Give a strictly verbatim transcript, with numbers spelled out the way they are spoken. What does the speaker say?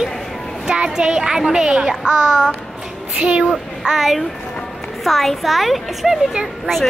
Daddy and me are two oh five oh. It's really just like.